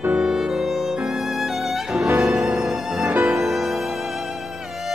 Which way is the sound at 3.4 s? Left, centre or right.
Centre.